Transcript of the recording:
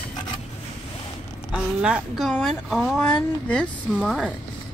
A lot going on this month.